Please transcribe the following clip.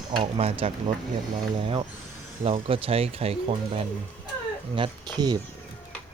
ออกมาจากรถเรียบร้อยแล้ว เราก็ใช้ไขควงแบน งัดคีบ